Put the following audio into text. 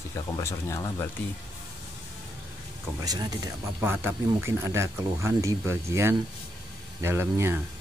Jika kompresor nyala berarti kompresornya tidak apa-apa, tapi mungkin ada keluhan di bagian dalamnya.